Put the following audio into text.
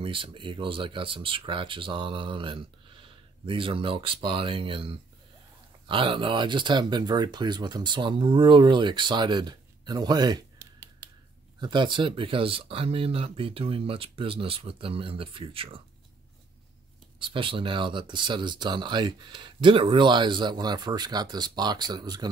Me some eagles that got some scratches on them, and these are milk spotting, and I don't know, I just haven't been very pleased with them. So I'm really, really excited in a way that that's it, because I may not be doing much business with them in the future, especially now that the set is done. I didn't realize that when I first got this box that it was going